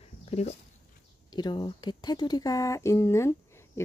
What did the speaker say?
그리고 이렇게 테두리가 있는.